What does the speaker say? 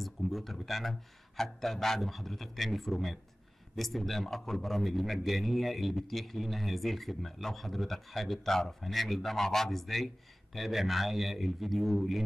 الكمبيوتر بتاعنا حتى بعد ما حضرتك تعمل format باستخدام أقوى البرامج المجانية اللي بتتيح لينا هذه الخدمة. لو حضرتك حابب تعرف هنعمل ده مع بعض إزاي، تابع معايا الفيديو.